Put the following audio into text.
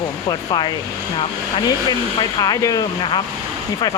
ผมเปิดไฟนะครับ อันนี้เป็นไฟท้ายเดิมนะครับ มีไฟ